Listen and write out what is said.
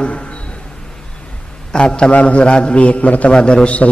आप तमाम हज़रात भी एक मरतबा दरूद।